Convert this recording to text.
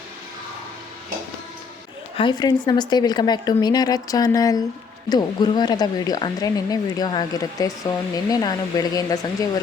Hi friends, ನಮಸ್ತೆ. Welcome back to Meenaraj channel. ಇದು ಗುರುವಾರದ video, ಅಂದರೆ ನಿನ್ನೆ ವಿಡಿಯೋ ಆಗಿರುತ್ತೆ. ಸೊ ನಿನ್ನೆ ನಾನು ಬೆಳಗ್ಗೆಯಿಂದ ಸಂಜೆವರೆಗೂ.